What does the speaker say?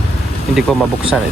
Hindi ko mabuksan.